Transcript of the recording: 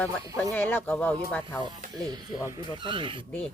พ่อใหญ่เราก็เว้าอยู่ว่าเฒ่าเลขสิออกอยู่รถคันนี้อีกเด้